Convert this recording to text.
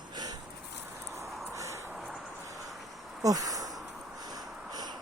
Of.